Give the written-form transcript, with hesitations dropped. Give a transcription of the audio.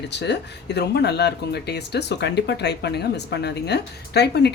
இது ரொம்ப நல்லா இருக்குங்க டேஸ்ட்டு. ஸோ கண்டிப்பாக ட்ரை பண்ணுங்கள், மிஸ் பண்ணாதீங்க. ட்ரை பண்ணிவிட்டு.